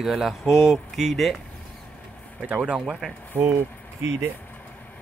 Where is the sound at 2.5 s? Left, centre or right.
Right.